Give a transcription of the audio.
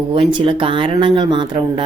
പോകുവാൻ ചില കാരണങ്ങൾ മാത്രം.